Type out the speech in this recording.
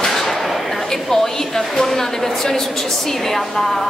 E poi con le versioni successive alla